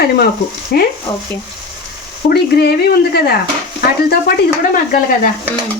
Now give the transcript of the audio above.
కలిమాకు. Okay. ఇప్పుడు ఈ gravy ఉంది కదా, వాటితో పాటు ఇది కూడా మగ్గాలి కదా.